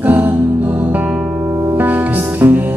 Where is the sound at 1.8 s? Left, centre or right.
Right.